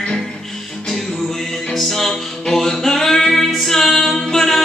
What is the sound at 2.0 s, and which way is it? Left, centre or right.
Singing, centre.